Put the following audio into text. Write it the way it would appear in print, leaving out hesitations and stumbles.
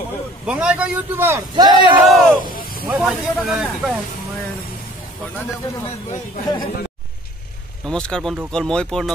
Bongaigaon YouTuber জয় হো। নমস্কাৰ বন্ধুসকল, মই পূৰ্ণ।